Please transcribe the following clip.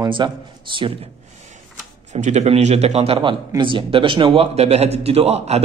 1 sur 2. فهمتي دابا منين جات داك l'intervalle؟ مزيان. دابا شنو هو دابا هاد D de a؟ هذا.